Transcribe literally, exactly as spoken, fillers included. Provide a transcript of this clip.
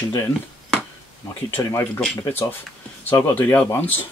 In, and I keep turning them over and dropping the bits off. So I've got to do the other ones.